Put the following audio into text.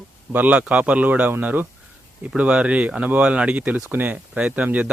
బర్ల కాపర్లు కూడా ఉన్నారు. ఇప్పుడు వారి అనుభవాలను అడిగి తెలుసుకునే ప్రయత్నం చేద్దాం.